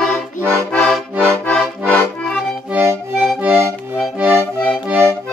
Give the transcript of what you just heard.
(no speech)